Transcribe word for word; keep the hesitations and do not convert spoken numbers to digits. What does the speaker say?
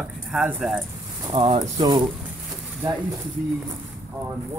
Has that. Uh, so that used to be on one.